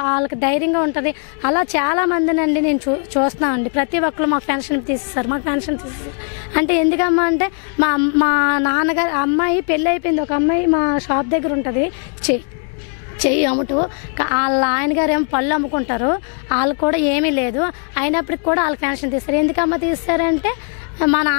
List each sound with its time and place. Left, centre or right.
0.0 s a woman's voice: left